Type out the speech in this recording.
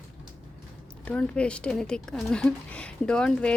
Don't waste anything, don't.